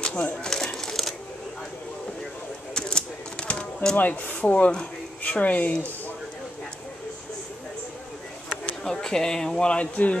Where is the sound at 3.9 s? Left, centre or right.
Left.